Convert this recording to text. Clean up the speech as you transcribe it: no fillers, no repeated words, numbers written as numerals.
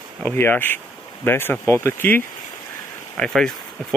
O riacho dá essa volta aqui, aí faz um